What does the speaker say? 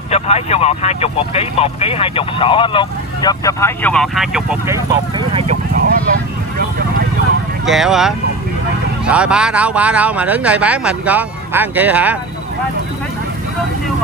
Chôm Thái siêu ngọt 20 một ký, 1 ký 20 sổ hết luôn. Chôm Thái siêu ngọt 20 một ký, 1 ký 20 sổ hết luôn. Kẹo hả? Rồi ba đâu mà đứng đây bán mình con? Ba thằng kia hả?